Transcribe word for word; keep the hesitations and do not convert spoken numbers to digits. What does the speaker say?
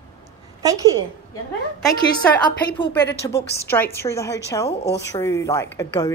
Thank you. Thank you. So are people better to book straight through the hotel or through like Agoda?